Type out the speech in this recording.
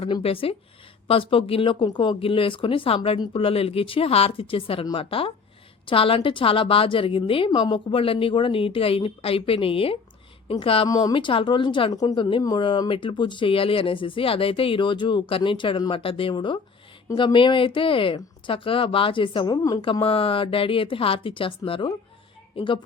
నింపేసి పసుపు ఒక గిన్నెలో, కుంకుమ ఒక గిన్నెలో వేసుకొని సాంబ్రాణి పుల్లలు వెలిగించి హారతి ఇచ్చేసారనమాట. చాలా అంటే చాలా బాగా జరిగింది. మా మొక్కుబళ్ళన్నీ కూడా నీట్గా అయిపోయినాయి. ఇంకా మా మమ్మీ చాలా రోజుల నుంచి అనుకుంటుంది మెట్లు పూజ చేయాలి అనేసి. అదైతే ఈరోజు కరుణించాడనమాట దేవుడు. ఇంకా మేమైతే చక్కగా బాగా చేసాము. ఇంకా మా డాడీ అయితే హారతి ఇచ్చేస్తున్నారు. ఇంకా.